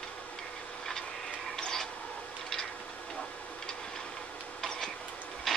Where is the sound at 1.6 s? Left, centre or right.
Centre.